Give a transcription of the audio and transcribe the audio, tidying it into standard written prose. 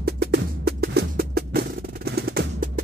(no speech)